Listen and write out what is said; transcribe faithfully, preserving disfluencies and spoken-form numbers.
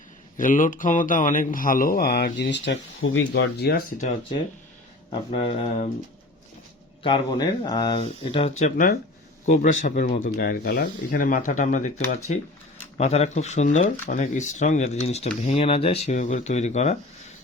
এটা লোড ক্ষমতা অনেক ভালো আর জিনিসটা খুবই গর্জিয়াস। এটা হচ্ছে আপনার কার্বনের, আর এটা হচ্ছে আপনার কোবরা সাপের মতো গায়ের কালার। এখানে মাথাটা আমরা দেখতে পাচ্ছি, মাথাটা খুব সুন্দর, অনেক স্ট্রং, যাতে জিনিসটা ভেঙে না যায় সেভাবে করে তৈরি করা।